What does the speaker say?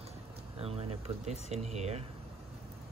I'm gonna put this in here.